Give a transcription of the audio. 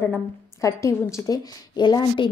కట్టి ఉంచితే ఎలాంటి.